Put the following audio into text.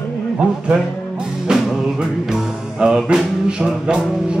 You tell me I'll be so long.